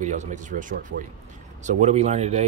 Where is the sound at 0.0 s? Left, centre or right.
Right.